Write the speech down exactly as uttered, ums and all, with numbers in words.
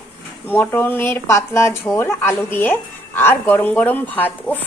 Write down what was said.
মটনের পাতলা ঝোল আলু দিয়ে আর গরম গরম ভাত, উফ।